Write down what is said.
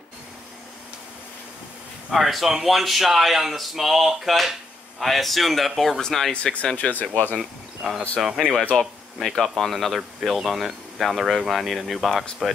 All right, so I'm one shy on the small cut. I assumed that board was 96 inches. It wasn't. So anyways, I'll make up on another build on it down the road when I need a new box. But